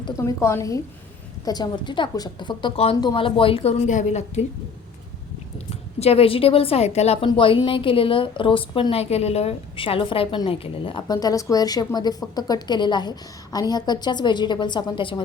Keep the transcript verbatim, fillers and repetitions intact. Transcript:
तर तुम्ही कॉर्नही त्याच्यावरती टाकू शकता. फक्त कॉर्न तुम्हाला बॉईल करून घ्यावे लागतील. ज्या व्हेजिटेबल्स आहेत त्याला आपण बॉईल नाही केलेलं, रोस्ट पण नाही केलेलं, शॅलो फ्राय पण नाही केलेलं. आपण त्याला स्क्वेअर शेपमध्ये फक्त कट केलेलं आहे आणि ह्या कच्च्याच व्हेजिटेबल्स आपण त्याच्यामध्ये.